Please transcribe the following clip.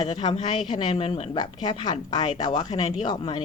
อาจจะทำให้คะแนนมันเหมือนแบบแค่ผ่านไป แต่ว่าคะแนนที่ออกมา